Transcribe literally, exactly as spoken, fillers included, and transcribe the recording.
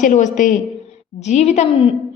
వస్తే జీవితం.